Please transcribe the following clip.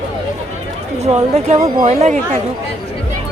জল দেখলে আমার ভয় লাগে কেন?